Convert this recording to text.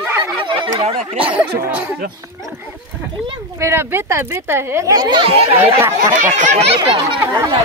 मेरा बेटा, बेटा है।